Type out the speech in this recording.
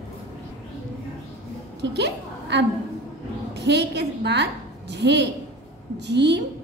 ठीक है। अब ठे के बाद झे, जीम।